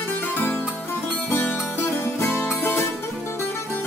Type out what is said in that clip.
(no speech)